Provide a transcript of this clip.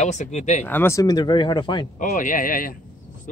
That was a good day. I'm assuming they're very hard to find. Oh, yeah.